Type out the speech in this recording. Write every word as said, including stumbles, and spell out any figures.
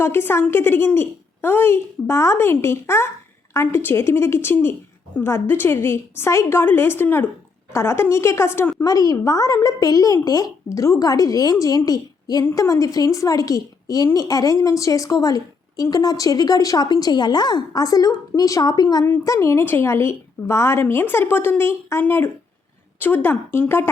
కాకి సంఖ్య తిరిగింది. ఓయ్ బాబేంటి ఆ? అంటూ చేతి మీద గిచ్చింది. వద్దు చెర్రి, సైగ్గాడు లేస్తున్నాడు, తర్వాత నీకే కష్టం. మరి వారంలో పెళ్ళేంటే ధ్రువ్గాడి రేంజ్ ఏంటి? ఎంతమంది ఫ్రెండ్స్ వాడికి, ఎన్ని అరేంజ్మెంట్స్ చేసుకోవాలి? ఇంకా నా చెర్రిగాడి షాపింగ్ చెయ్యాలా? అసలు నీ షాపింగ్ అంతా నేనే చెయ్యాలి, వారం ఏం సరిపోతుంది అన్నాడు. చూద్దాం, ఇంకా.